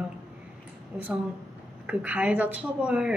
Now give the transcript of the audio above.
우선 그 가해자 처벌.